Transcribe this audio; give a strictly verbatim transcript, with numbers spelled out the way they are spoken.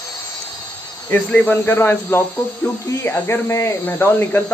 इसलिए बंद कर रहा हूँ इस ब्लॉग को क्योंकि अगर मैं मेहदावल निकलता।